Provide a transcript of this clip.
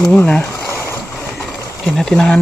Nina. Hindi natin.